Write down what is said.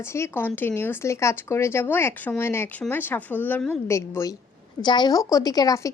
আছি, কন্টিনিউয়াসলি কাজ করে যাব, এক সময় না এক সময় সাফল্যের মুখ দেখবই। যাই হোক, ওদিকে রাফি।